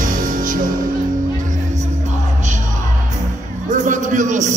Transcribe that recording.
Is a joke. Death is a punchline. We're about to be a little.